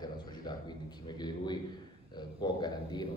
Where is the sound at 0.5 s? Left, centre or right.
Centre.